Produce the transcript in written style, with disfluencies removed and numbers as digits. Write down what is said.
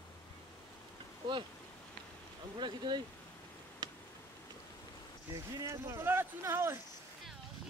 ओए, हम फोटो खिच्नु। चुना हो।